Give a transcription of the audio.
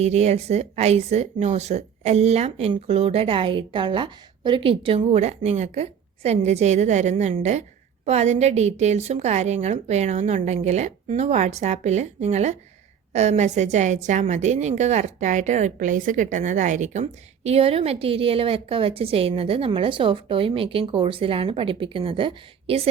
Materials, ice, nose എല്ലാം included ആയിട്ടുള്ള ഒരു കിറ്റും കൂടെ നിങ്ങൾക്ക് സെൻഡ് ചെയ്ത് തരുന്നുണ്ട്. അപ്പോൾ അതിന്റെ ഡീറ്റെയിൽസും കാര്യങ്ങളും വേണമെന്നുണ്ടെങ്കിൽ ഒന്ന് വാട്സാപ്പിൽ നിങ്ങൾ മെസ്സേജ് അയച്ചാൽ മതി. നിങ്ങൾക്ക് കറക്റ്റായിട്ട് റിപ്ലൈസ് കിട്ടുന്നതായിരിക്കും. ഈ ഒരു മെറ്റീരിയൽ ഒക്കെ വെച്ച് ചെയ്യുന്നത് നമ്മൾ soft toy making കോഴ്സിലാണ് പഠിപ്പിക്കുന്നത്. ഈ